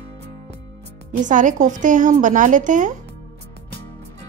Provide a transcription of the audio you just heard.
ये सारे कोफ्ते हम बना लेते हैं।